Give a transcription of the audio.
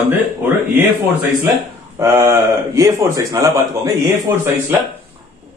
வந்து ஒரு A4 சைஸ்ல, A4 size நல்லா பாத்துக்கோங்க, A4 சைஸ்ல.